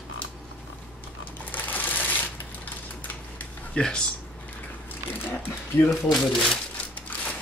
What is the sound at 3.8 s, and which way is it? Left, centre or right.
Speech, centre.